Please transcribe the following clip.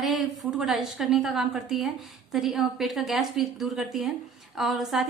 Food को digest करने का काम करती है, पेट का गैस भी दूर करती है और साथ।